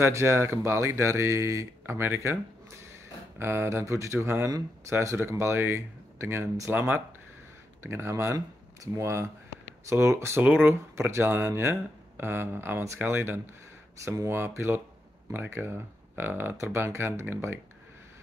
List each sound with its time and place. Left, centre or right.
0.0 s speech: right
3.3 s speech: right
6.7 s speech: right